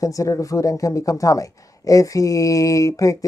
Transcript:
Considered a food and can become tamei. If he picked